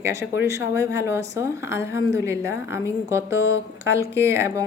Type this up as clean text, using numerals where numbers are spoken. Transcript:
আশা করি সবাই ভালো আছো। আলহামদুলিল্লাহ, আমি গতকালকে এবং